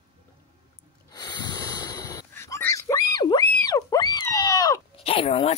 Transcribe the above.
Hey everyone, what's